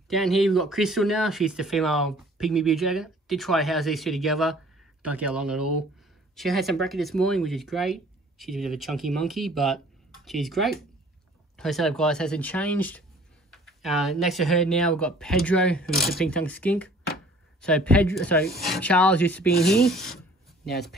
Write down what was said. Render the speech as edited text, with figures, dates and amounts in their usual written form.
Down here we've got Crystal now. She's the female pygmy bearded dragon. Did try to house these two together. Don't get along at all. She had some bracket this morning, which is great. She's a bit of a chunky monkey, but she's great. Her setup, guys, hasn't changed. Next to her now, we've got Pedro, who's the pink tongue skink. So Charles used to be in here. Now it's